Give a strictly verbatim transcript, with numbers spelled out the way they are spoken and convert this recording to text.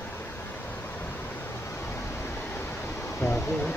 Grabe, oh.